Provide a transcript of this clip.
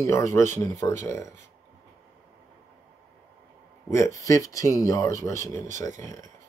Yards rushing in the first half. We had 15 yards rushing in the second half.